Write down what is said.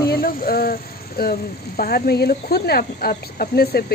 ये लोग बाद में ये लोग खुद ने अपने से।